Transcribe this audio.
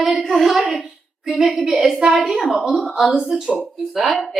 Kadar kıymetli bir eser değil ama onun anısı çok güzel.